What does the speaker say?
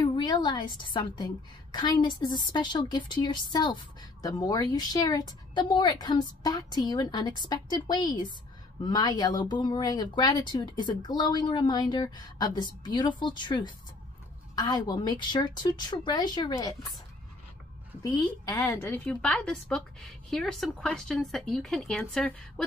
Realized something. Kindness is a special gift to yourself. The more you share it, the more it comes back to you in unexpected ways. My yellow boomerang of gratitude is a glowing reminder of this beautiful truth. I will make sure to treasure it. The end. And if you buy this book, here are some questions that you can answer with